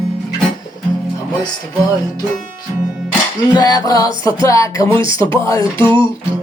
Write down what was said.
А ми з тобою тут не просто так, а ми з тобою тут.